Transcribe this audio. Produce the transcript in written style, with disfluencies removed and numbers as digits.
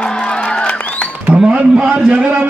हमार मार झगड़ा।